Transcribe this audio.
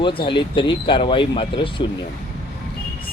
झाले तरी कारवाई मात्र शून्य.